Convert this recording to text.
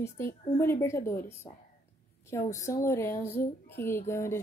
Tem uma Libertadores só, que é o San Lorenzo, que ganhou em